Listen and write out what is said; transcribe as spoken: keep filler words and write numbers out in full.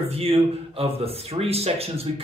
Review of the three sections we